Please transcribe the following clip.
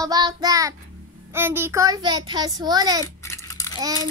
About that? And the Corvette has won it. And